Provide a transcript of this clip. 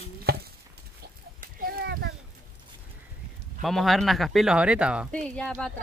Vamos a ver unas caspilos ahorita, ¿va? Sí, ya va a